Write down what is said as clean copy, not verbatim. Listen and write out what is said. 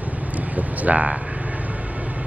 Gốc già.